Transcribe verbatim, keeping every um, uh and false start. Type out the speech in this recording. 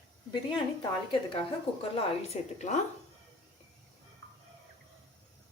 பிரியாணி தாளிக்கிறதுக்காக குக்கரில் ஆயில் சேர்த்துக்கலாம்.